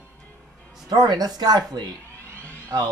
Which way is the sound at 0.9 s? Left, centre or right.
Right.